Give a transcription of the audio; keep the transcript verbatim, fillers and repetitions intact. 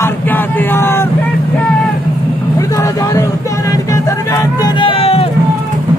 కేసీఆర్ విడుదల జారీ ఉద్యానానికి వెంటనే.